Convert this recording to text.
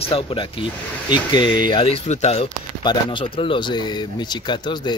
Estado por aquí y que ha disfrutado. Para nosotros los michicatos de